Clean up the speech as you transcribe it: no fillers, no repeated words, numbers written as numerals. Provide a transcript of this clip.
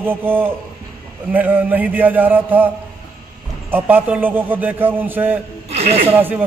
लोगों को नहीं दिया जा रहा था। अपात्र लोगों को देखकर उनसे शेष राशि।